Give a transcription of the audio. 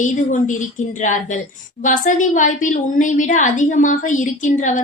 செய்து கொண்டிருக்கின்றார்கள். வசதி வாய்ப்பில் உன்னை விட அதிகமாக இருக்கின்றவர்கள்.